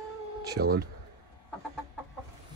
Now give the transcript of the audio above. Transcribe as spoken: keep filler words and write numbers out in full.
Chilling.